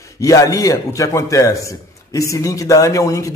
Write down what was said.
E ali, o que acontece? Esse link da AME é um link.